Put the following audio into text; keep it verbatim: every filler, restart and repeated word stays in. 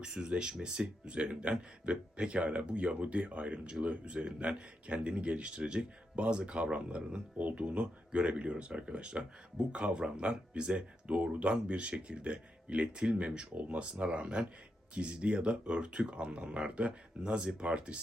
Köksüzleşmesi üzerinden ve pekala bu Yahudi ayrımcılığı üzerinden kendini geliştirecek bazı kavramlarının olduğunu görebiliyoruz arkadaşlar. Bu kavramlar bize doğrudan bir şekilde iletilmemiş olmasına rağmen gizli ya da örtük anlamlarda Nazi Partisi.